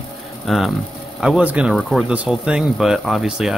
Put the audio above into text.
I was going to record this whole thing, but obviously